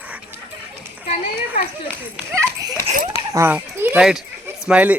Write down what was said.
Right, smiley.